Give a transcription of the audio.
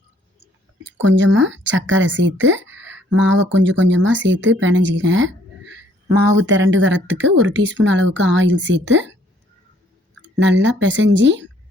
கொஞ்சமாக சர்க்கரை சேர்த்து மாவை கொஞ்சம் கொஞ்சமாக சேர்த்து பிணைஞ்சிக்கங்க. மாவு திரண்டு வரத்துக்கு ஒரு டீஸ்பூன் அளவுக்கு ஆயில் சேர்த்து நல்லா பிசைஞ்சி.